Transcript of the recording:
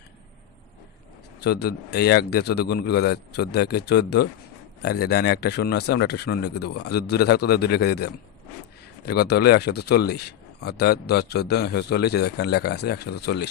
14, এই 1 দিয়ে 14 গুণ করে কথা 14 একে 14, আর যে ডানে একটা শূন্য আছে আমরা একটা শূন্য লিখে দেবো, আর যদি দূরে থাকতো তাহলে দূরে লিখে দিতাম। তাহলে কত হলো 140, অর্থাৎ 10 14 140, এখানে লেখা আছে 140।